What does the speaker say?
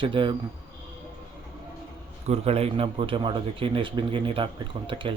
ಇದೆ ಗುರುಗಳೇ, ಇನ್ನೂ ಪೂಜೆ ಮಾಡೋದಕ್ಕೆ ಇನ್ನೆಷ್ಟು ಬಿಂದಿಗೆ ನೀರು ಹಾಕಬೇಕು ಅಂತ ಕೇಳ್ತಾರೆ.